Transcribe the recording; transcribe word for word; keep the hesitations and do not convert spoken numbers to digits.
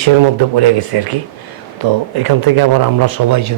মধ্যে পড়ে গেছে আর কি। তো এখান থেকে আবার আমরা সবাই যদি।